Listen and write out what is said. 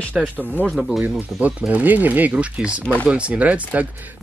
Считаю, что можно было и нужно было, это мое мнение. Мне игрушки из Макдональдса не нравятся, так.